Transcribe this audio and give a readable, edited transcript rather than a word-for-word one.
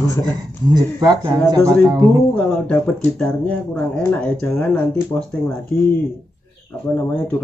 Jebak 100.000 kalau dapat gitarnya kurang enak ya, jangan nanti posting lagi apa namanya.